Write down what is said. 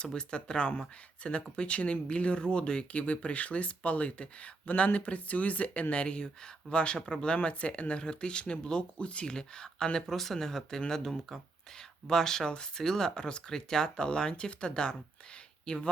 Особиста травма — це накопичений біль роду, який ви прийшли спалити. Вона не працює з енергією. Ваша проблема — це енергетичний блок у тілі, а не просто негативна думка. Ваша сила — розкриття талантів та дару. І